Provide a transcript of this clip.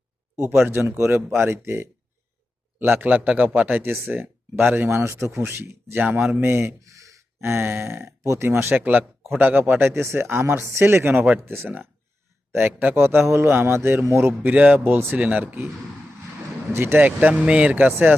উপার্জন করে বাড়িতে লাখ লাখ টাকা পাঠাইতেছে, বাড়ির মানুষ তো খুশি যে আমার মেয়ে প্রতি মাসে 1 লক্ষ টাকা পাঠাইতেছে, আমার ছেলে কেন পাঠাইতেছে না। তা একটা কথা হলো, আমাদের মুরব্বীরা বলছিলেন আর কি, যেটা একটা মেয়ের কাছে।